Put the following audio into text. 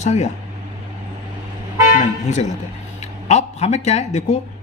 आ गया, नहीं यहीं से गलत है। अब हमें क्या है, देखो।